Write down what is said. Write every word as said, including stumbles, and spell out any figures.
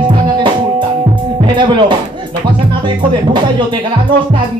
Están al Sultán. Era broma, no pasa nada, hijo de puta, yo te grano tan.